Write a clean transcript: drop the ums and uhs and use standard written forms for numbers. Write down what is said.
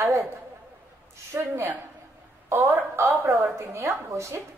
अवैध, शून्य और अप्रवर्तनीय घोषित।